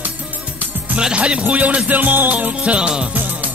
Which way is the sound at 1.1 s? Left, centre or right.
Right.